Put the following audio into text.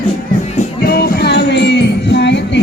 โยคาเวชายเต